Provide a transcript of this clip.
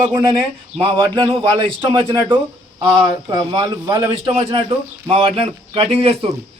కాకుండానే మా వడ్లను వాళ్ళ ఇష్టం వచ్చినట్టు వాళ్ళ ఇష్టం వచ్చినట్టు మా వడ్లను కటింగ్ చేస్తారు.